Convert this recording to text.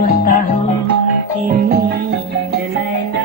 Tahun kini.